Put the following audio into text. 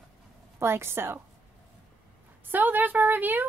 Like so. So there's my review.